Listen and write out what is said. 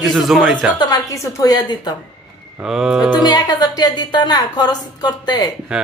কিছু জমাইতা। করতাম আর কিছু থইয়া দিতাম। তুমি 1000 টাকা দিতা না খরচ করতে। হ্যাঁ।